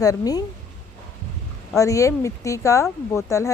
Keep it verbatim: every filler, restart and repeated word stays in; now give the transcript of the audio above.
गर्मी। और ये मिट्टी का बोतल है।